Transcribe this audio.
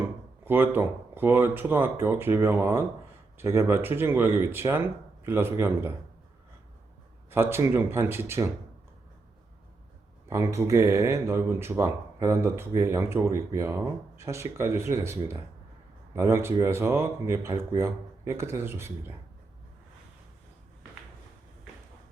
구월동 구월초등학교 길병원 재개발 추진구역에 위치한 빌라 소개합니다. 4층 중 반 지층, 방 2개의 넓은 주방, 베란다 2개 양쪽으로 있고요. 샤시까지 수리됐습니다. 남향집이어서 굉장히 밝고요. 깨끗해서 좋습니다.